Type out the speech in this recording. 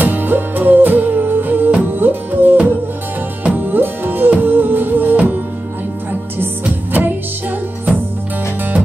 Ooh, ooh, ooh, ooh. I practice patience.